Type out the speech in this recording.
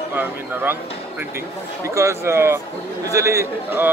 I mean wrong printing, because usually.